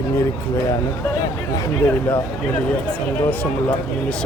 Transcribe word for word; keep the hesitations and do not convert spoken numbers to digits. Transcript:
കഴിഞ്ഞിരിക്കുകയാണ്. അൽഹംദുലില്ലാ, വലിയ സന്തോഷമുള്ള നിമിഷം.